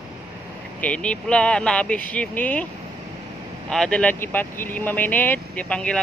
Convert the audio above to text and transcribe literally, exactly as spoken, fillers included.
Okey, ni pula nak habis shift ni. Ada lagi baki lima minit. Dia panggil.